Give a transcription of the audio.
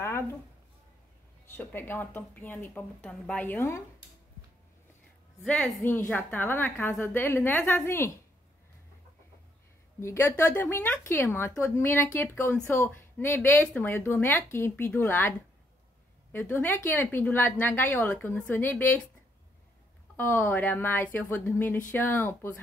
Deixa eu pegar uma tampinha ali pra botar no baião. Zezinho já tá lá na casa dele, né, Zezinho? Diga, eu tô dormindo aqui, irmã. Eu tô dormindo aqui porque eu não sou nem besta, mãe. Eu dormi aqui, pendurado. Eu dormi aqui, mãe, pendurado na gaiola, que eu não sou nem besta. Ora, mas eu vou dormir no chão, pros